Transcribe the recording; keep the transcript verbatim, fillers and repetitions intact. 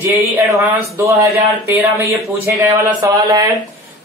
JEE advance दो हज़ार तेरह में ये पूछे गए वाला सवाल है।